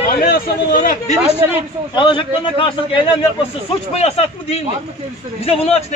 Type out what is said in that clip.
Anayasal olarak bir işçinin alacaklarına karşılık eylem yapması suç mu, yasak mı, değil mi? Bize bunu açıklayın.